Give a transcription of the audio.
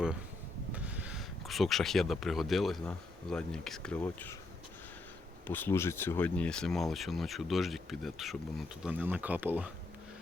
Кусок шахеда пригодилось, да? Заднє якесь крило чи що. Послужить сьогодні, якщо мало що ночі дождик піде, то щоб воно туди не накапало.